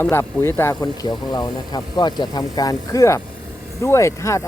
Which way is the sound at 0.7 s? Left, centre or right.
Left.